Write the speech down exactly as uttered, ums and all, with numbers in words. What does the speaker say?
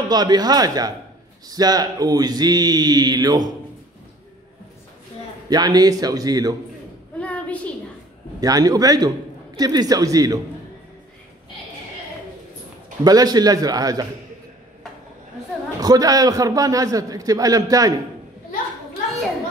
بهذا سأزيله. يعني إيه سأزيله؟ أنا بشيلها. يعني أبعده. اكتب لي سأزيله. بلاش الأزرق هذا، خد قلم خربان هذا، اكتب قلم تاني. لا.